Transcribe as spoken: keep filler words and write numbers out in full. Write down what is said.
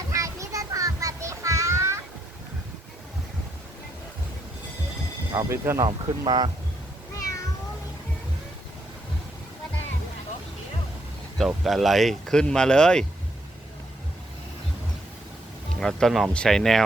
ถ่ายพี่ต้นหอมสวัสดีค่ะ เอาพี่ถนอมขึ้นมา ไม่เอา ก็ได้ ตกอะไรขึ้นมาเลย เราต้นหอม Channel.